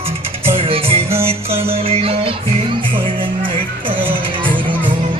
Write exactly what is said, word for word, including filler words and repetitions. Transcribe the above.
അഴകിനായി തണലിനായി തേൻ പഴങ്ങൾക്കായി ഒരു.